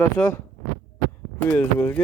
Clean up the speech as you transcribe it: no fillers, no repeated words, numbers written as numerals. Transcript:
Wraca. Tu jest USG.